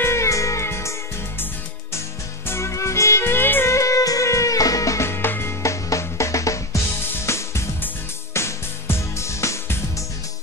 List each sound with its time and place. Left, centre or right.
0.0 s music: left
2.4 s music: left
3.7 s drum kit: left
5.6 s music: left